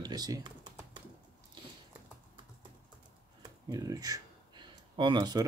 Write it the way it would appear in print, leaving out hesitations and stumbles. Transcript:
Adresi 103. Ondan sonra.